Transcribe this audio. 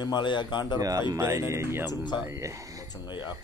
Himalaya gandar phai berainani muchungkha. Muchungwi.